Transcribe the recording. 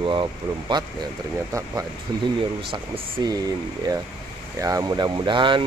24 ya, ternyata Pak Joni ini rusak mesin ya. Ya mudah-mudahan.